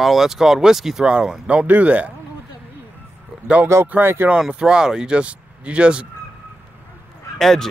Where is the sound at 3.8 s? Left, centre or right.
Right.